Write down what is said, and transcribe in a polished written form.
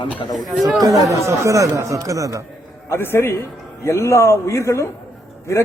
கடவுள். சொக்கநாதா, சொக்கநாதா, சொக்கநாதா. அது சரி, எல்லா உயிர்களும்.